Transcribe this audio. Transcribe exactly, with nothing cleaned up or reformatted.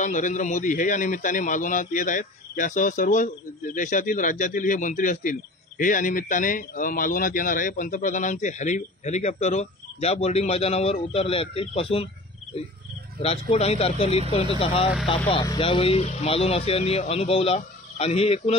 नरेंद्र मोदी हे या निमित्ताने मालवणात येत आहेत. यासह सर्व देशातील, राज्यातील हे मंत्री असतील, हे या निमित्ताने मालवणात येणार आहे. पंतप्रधानांचे हेली हेलिकॉप्टर ज्या बोर्डिंग मैदानावर उतरले तिथपासून राजकोट आणि तारकर्ली इथपर्यंतचा हा ताफा यावेळी मालवणवासियांनी अनुभवला आणि ही एकूणच.